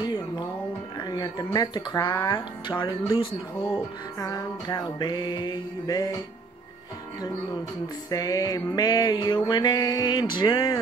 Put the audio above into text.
Alone, I got the met to cry, started losing hope. I'm down, baby. Say, Mary, you an angel.